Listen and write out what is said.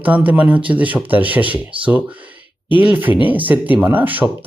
সপ্তাহান্তে মানে হচ্ছে যে সপ্তাহের শেষে। সো ইল ফিনে সেত্তিমানা।